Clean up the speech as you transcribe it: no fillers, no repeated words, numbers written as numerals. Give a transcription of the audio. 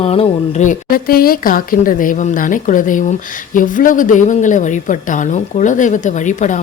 ஒன்று. குலத்தையே காக்கின்ற தெய்வம் தானே குலதெய்வம். எவ்வளவு தெய்வங்களை வழிபட்டாலும் குலதெய்வத்தை வழிபடாமல்.